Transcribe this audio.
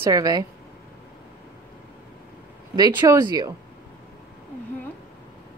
Survey. They chose you. Mm-hmm.